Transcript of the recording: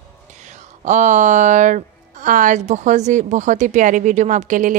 और आज बहुत ही प्यारी वीडियो मैं आपके लिए।